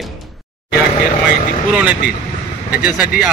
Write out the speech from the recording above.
अखेर माहिती पुरवण्यात येईल. त्याच्यासाठी.